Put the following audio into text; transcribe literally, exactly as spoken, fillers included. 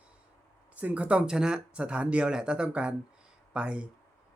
ซึ่งเขาต้องชนะสถานเดียวแหละ ถ้าต้องการไป